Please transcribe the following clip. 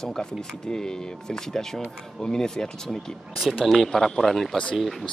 Qu'à féliciter et félicitations au ministre et à toute son équipe. Cette année, par rapport à l'année passée, nous